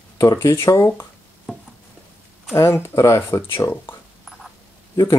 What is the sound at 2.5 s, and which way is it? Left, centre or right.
Speech, left.